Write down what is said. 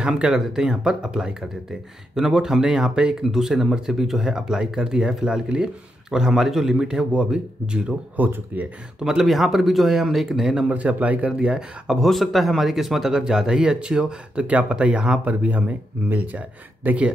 हम क्या कर देते हैं, यहाँ पर अप्लाई कर देते हैं। You know what, हमने यहाँ पे एक दूसरे नंबर से भी जो है अप्लाई कर दिया है फ़िलहाल के लिए, और हमारी जो लिमिट है वो अभी 0 हो चुकी है। तो मतलब यहाँ पर भी जो है हमने एक नए नंबर से अप्लाई कर दिया है। अब हो सकता है हमारी किस्मत अगर ज़्यादा ही अच्छी हो तो क्या पता यहाँ पर भी हमें मिल जाए। देखिए।